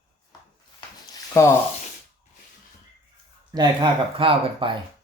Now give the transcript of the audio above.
ก็ได้ค่ากับข้าวกันไป